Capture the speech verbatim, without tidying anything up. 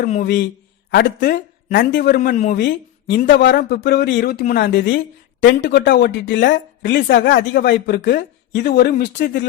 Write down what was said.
Movie. அடுத்து Nandivarman movie இந்த வாரம் பிப்ரவரி இருபத்தி மூணாம் தேதி டென்ட் கொட்டா ஓடிடியில் ரிலீஸ் ஆக அதிக வாய்ப்பு இருக்கு. இது ஒரு மிஸ்ட்ரி.